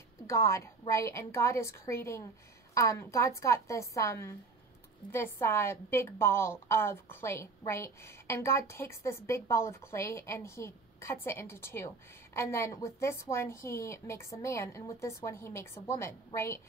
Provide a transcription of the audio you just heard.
God, right? And God is creating, God's got this big ball of clay, right? And God takes this big ball of clay and he cuts it into two. And then with this one, he makes a man, and with this one, he makes a woman, right?